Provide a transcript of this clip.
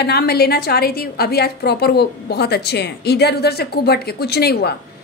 नाम मैं लेना चाह रही थी अभी आज प्रॉपर, वो बहुत अच्छे हैं, इधर उधर से खूब हटके कुछ नहीं हुआ।